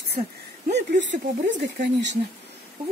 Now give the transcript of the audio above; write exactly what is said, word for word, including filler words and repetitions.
Ну и плюс все побрызгать, конечно.